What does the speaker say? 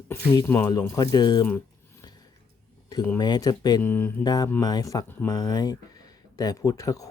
มีดหมอหลวงพ่อเดิม ถึงแม้จะเป็นด้ามไม้ฝักไม้ แต่พุทธ